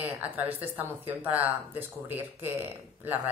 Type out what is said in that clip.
A través de esta moción para descubrir que la